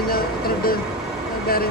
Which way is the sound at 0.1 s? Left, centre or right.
Left.